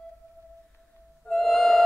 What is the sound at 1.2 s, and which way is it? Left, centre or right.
Music, centre.